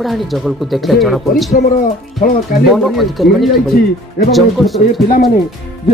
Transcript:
କଳାହାଣ୍ଡି ଜଙ୍ଗଲକୁ ଦେଖିଲେ ଜଣାପଡୁଛି ପରିଶ୍ରମର ଫଳ କାଲି ବନ ଅଧିକାରୀମାନେ କିଭଳି ମିଳିଯାଇଛି ଏବଂ ଜଙ୍ଗଲ ଏ ପିଲାମାନେ।